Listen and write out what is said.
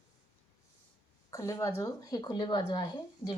खुली बाजू ही खुली बाजू आहे. जी.